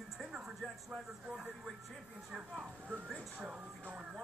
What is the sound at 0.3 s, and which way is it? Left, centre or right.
Speech, centre.